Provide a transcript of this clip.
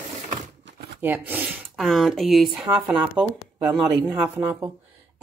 Yeah, and I used half an apple, well, not even half an apple.